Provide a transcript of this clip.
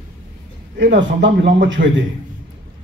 Ihnü Sangtam yulang müchoide.